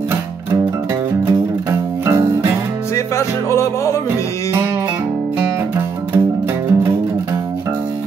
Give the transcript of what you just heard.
See if I should all up all over me.